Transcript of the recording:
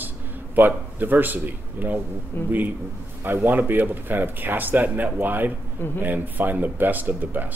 But diversity, you know, I want to be able to kind of cast that net wide and find the best of the best.